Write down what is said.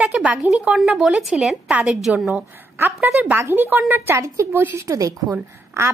তাকে বাঘিনী কন্যা বলেছিলেন তাদের জন্য। আপনাদের বাঘিনী কন্যার চারিত্রিক বৈশিষ্ট্য দেখুন।